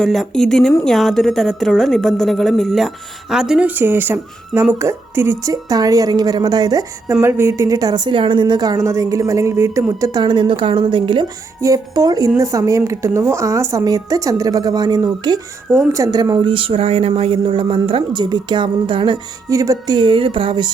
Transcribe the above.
ചൊല്ലാം. ഇതിനും യാതൊരു തരത്തിലുള്ള നിബന്ധനകളുമില്ല. അതിനുശേഷം നമുക്ക് തിരിച്ച് താഴെ ഇറങ്ങി വരാം. അതായത് നമ്മൾ വീട്ടിന്റെ ടെറസിലാണ് നിന്ന് കാണുന്നതെങ്കിലും അല്ലെങ്കിൽ വീട്ടുമുറ്റത്താണ് നിന്ന് കാണുന്നതെങ്കിലും എപ്പോൾ ഇന്ന് സമയം കിട്ടുന്നുവോ ആ സമയത്ത് ചന്ദ്രഭഗവാനെ നോക്കി ഓം ചന്ദ്രമൗലീശ്വരായ നമഃ എന്നുള്ള മന്ത്രം ജപിക്കാവുന്നതാണ്. 27 പ്രാവശ്യം.